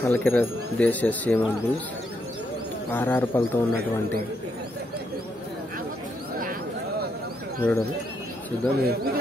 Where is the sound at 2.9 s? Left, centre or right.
Centre.